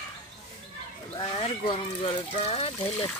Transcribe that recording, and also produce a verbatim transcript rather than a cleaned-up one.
এবার গরম জলটা ঢেলে।